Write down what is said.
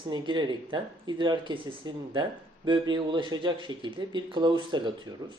Girerekten idrar kesesinden böbreğe ulaşacak şekilde bir kılavuz tel atıyoruz.